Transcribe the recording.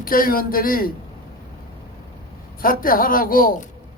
국회의원들이 사퇴하라고.